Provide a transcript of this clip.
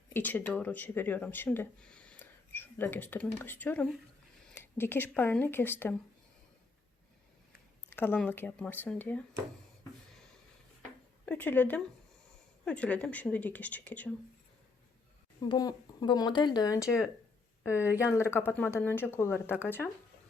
İçe doğru çeviriyorum. Şimdi şurada göstermek istiyorum. Dikiş payını kestim. Kalınlık yapmasın diye. Ütüledim. Ütüledim. Şimdi dikiş çekeceğim. Bu modelde önce yanları kapatmadan önce kolları takacağım.